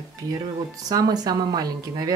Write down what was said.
Первый, вот самый-самый маленький. Наверное,